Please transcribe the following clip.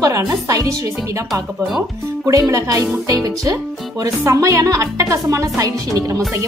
சூப்பரான side dish recipe தான் பார்க்க போறோம். குடைமிளகாய் முட்டை வச்சு ஒரு செம்மையான அட்டகாசமான சைடிஷ் இன்னைக்கு நம்ம செய்ய